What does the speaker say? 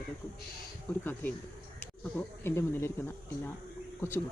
ഒരു കഥയുണ്ട്. അപ്പോൾ എന്റെ മുന്നിലിരിക്കുന്ന എല്ലാ കൊച്ചു.